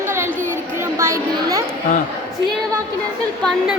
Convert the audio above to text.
எழுதியிருக்கிறோம் பைபிளில். சிறைவாக்கினர்கள் 12.